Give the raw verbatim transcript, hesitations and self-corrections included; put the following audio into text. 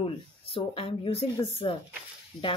So I am using this uh, damp.